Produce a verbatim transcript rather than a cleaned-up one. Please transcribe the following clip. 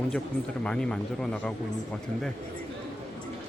좋은 제품들을 많이 만들어 나가고 있는 것 같은데.